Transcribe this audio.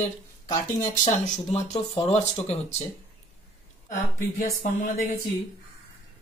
Cutting action শুধুমাত্র forward স্ট্রোকে হচ্ছে। Previous formula দেখেছি।